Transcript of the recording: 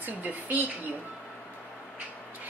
To defeat you.